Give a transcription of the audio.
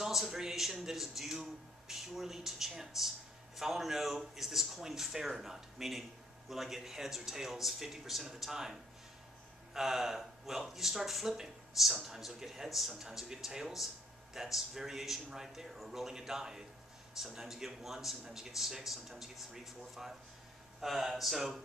Also variation that is due purely to chance. If I want to know, is this coin fair or not, meaning will I get heads or tails 50% of the time? Well, you start flipping. Sometimes you'll get heads, sometimes you'll get tails. That's variation right there. Or rolling a die. Sometimes you get 1, sometimes you get 6, sometimes you get 3, 4, 5. So